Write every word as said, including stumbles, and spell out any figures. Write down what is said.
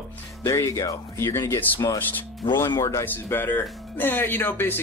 There you go. You're gonna get smushed. Rolling more dice is better. Eh, you know, basically.